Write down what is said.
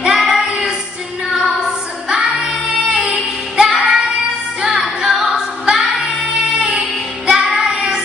That I used to know, somebody that I used to know, somebody that I used.